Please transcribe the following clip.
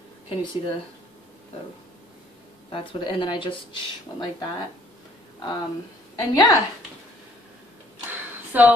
Can you see the that's what, and then I just went like that. And yeah. So.